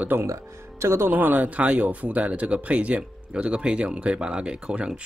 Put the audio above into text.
洞的。这个洞的话呢，它有附带的这个配件，有这个配件，我们可以把它给扣上去。